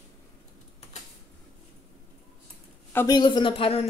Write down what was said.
I'll be living the pattern.